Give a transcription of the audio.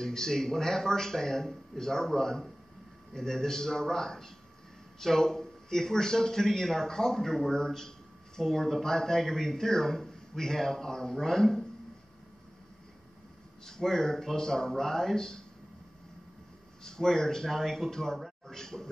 You can see 1/2 our span is our run, and then this is our rise. So if we're substituting in our carpenter words for the Pythagorean theorem, we have our run squared plus our rise squared is now equal to our